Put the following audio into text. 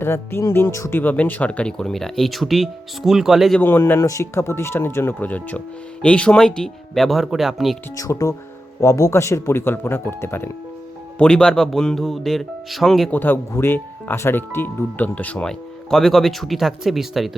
3 দিন ছুটি পাবেন সরকারি কর্মীরা। এই ছুটি স্কুল, কলেজ এবং অন্যান্য শিক্ষা প্রতিষ্ঠানের জন্য প্রযোজ্য। এই সময়টি ব্যবহার করে আপনি একটি ছোট অবকাশের পরিকল্পনা করতে পারেন। পরিবার বা বন্ধুদের সঙ্গে কোথাও ঘুরে আসার একটি দুর্দান্ত সময়। কবে কবে ছুটি থাকছে বিস্তারিত।